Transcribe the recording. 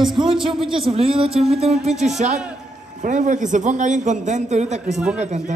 Escuche un pinche sublido, invítame un pinche shot. Por ahí para que se ponga bien contento ahorita que se ponga a cantar.